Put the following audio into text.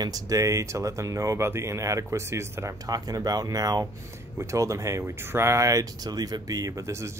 Today to let them know about the inadequacies that I'm talking about now. We told them, hey, we tried to leave it be, but this is